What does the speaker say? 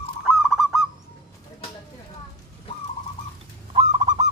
(no speech)